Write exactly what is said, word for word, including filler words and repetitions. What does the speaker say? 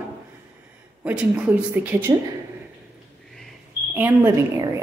which includes the kitchen and living area.